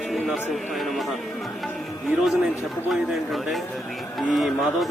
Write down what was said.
నరసింహాయ నమః. ఈరోజు నేను చెప్పబోయేది ఏంటంటే, ఈ మాధవ.